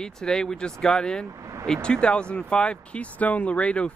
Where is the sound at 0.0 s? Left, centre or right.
Centre.